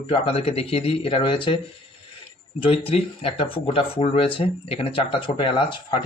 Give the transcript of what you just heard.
একটু আপনাদেরকে দেখিয়ে দিই। এটা রয়েছে জয়িত্রী, একটা গোটা ফুল রয়েছে, এখানে চারটা ছোট এলাচ।